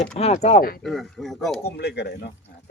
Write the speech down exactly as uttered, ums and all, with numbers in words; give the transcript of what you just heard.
ห้าเก้า เออห้าเก้า คุ้มเลยก็ได้เนาะ